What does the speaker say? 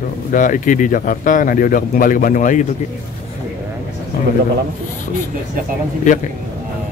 Udah Iki di Jakarta, nah dia udah kembali ke Bandung lagi gitu, Ki. Udah berapa lama sih? Sejak kapan sih? Iya, Ki.